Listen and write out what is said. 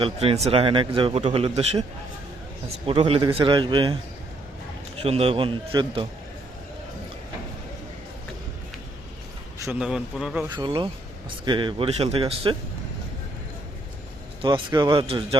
Prince রাহেন 1 যাবে পটুয়াখালীর উদ্দেশ্যে। পটুয়াখালী থেকে ছেড়ে আসবে সুন্দরবন 14, সুন্দরবন 15, 16 আজকে বরিশাল থেকে আসছে। তো আজকে আবার।